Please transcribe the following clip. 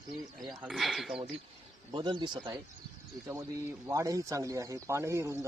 हे या हळदीच्या पिकामध्ये बदल दिसत आहे. याच्यामध्ये वाढही चांगली आहे, पानही रुंद.